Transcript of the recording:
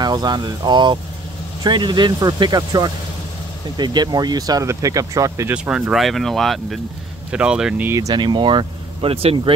Miles on it at all. Traded it in for a pickup truck. I think they'd get more use out of the pickup truck. They just weren't driving a lot and didn't fit all their needs anymore. But it's in great